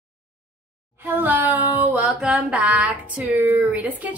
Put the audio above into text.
Hello, welcome back to Rita's Kitchen.